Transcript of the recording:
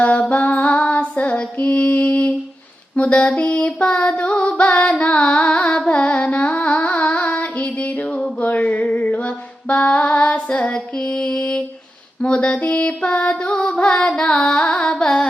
ಬಾಸಕಿ ಮುದದಿ ಪದುಬನಾಭನ ಇದಿರುಗೊಳ್ಳುವ ಬಾಸಕಿ ಮುದದಿ ಪದುಭನಾಭನ.